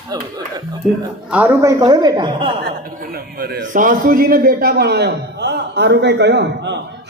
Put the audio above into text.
आरू कई कहो बेटा? सासू जी ने बेटा बनायो, आरू कई कहो?